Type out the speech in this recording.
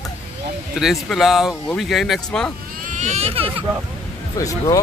Today's pilau. What we getting next month? Fish broth. Fish broth.